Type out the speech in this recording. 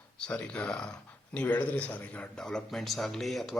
Sir, ಈಗ ನೀವು ಹೇಳಿದ್ರಿ ಸರ್, ಈಗ ಡೆವಲಪ್ಮೆಂಟ್ಸ್ ಆಗಲಿ ಅಥವಾ.